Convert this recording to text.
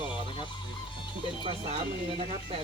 ต่อนะครับ เป็นภาษามือนะครับ